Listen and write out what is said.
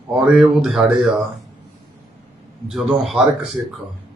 اور ایہہ اوہ دیہاڑے آ جدوں ہر اک سکھ۔